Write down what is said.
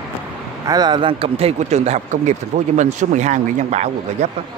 Hay là đang cụm thi của trường Đại học Công nghiệp Thành phố Hồ Chí Minh số 12 Nguyễn Văn Bảo, quận Gò Vấp.